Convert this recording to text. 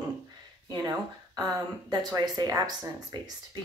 You know, that's why I say abstinence-based.